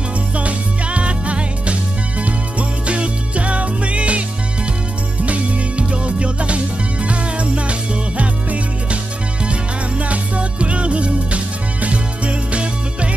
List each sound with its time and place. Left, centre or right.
0.4 s music: right
5.2 s music: right